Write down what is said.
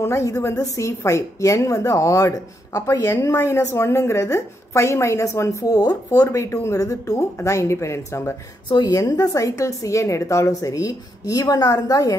இது வந்து C5, என் வந்து ஆடு. அப்போ என் மைனஸ் ஒன்னுங்கிறது 5 minus 1 4, 4 by 2ங்கிறது 2. அதான் independence number. So எந்த சைக்கிள் சிஎன் எடுத்தாலும் சரி, ஈவனாக இருந்தால்.